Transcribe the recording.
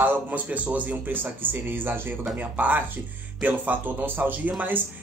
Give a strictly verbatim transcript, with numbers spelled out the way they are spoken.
Algumas pessoas iam pensar que seria exagero da minha parte pelo fator nostalgia, mas